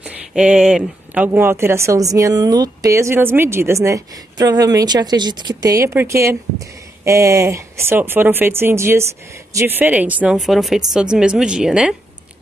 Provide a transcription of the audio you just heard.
alguma alteraçãozinha no peso e nas medidas, né? Provavelmente eu acredito que tenha, porque foram feitos em dias diferentes, não foram feitos todos no mesmo dia, né?